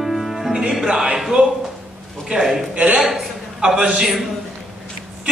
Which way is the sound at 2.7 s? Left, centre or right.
Right.